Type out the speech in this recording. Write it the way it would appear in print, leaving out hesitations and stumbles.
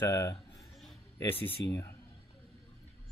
Sa SCC nyo.